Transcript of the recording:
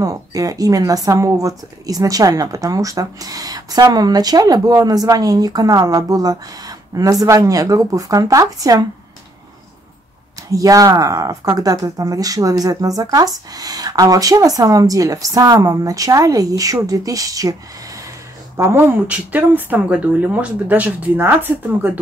Ну, именно само вот изначально, потому что в самом начале было название не канала, было название группы ВКонтакте. Я когда-то там решила вязать на заказ. А вообще, на самом деле, в самом начале, еще в 2000, по-моему, 2014 году, или, может быть, даже в 2012 году,